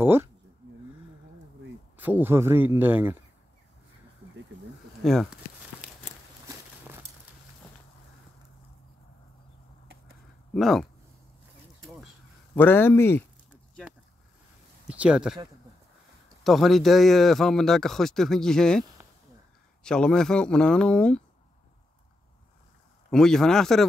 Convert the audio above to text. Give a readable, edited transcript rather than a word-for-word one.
Hoor. Volgevreten dingen. Ja. Nou. Waar heb je? De chatter. Toch een idee van me dat ik een goed stukje zijn? Ik zal hem even op mijn aan. Dan moet je van achteren.